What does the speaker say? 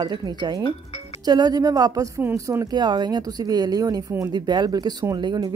रखनी चाहिए। चलो जी, मैं वापस फ़ोन सुन के आ गई हाँ। तुसी वेख ली होनी फ़ोन दी बैल, बल्कि सुन ली होनी।